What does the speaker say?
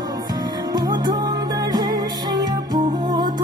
不同的人生有不。